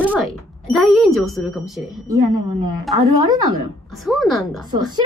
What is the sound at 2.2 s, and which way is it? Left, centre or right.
Speech, right.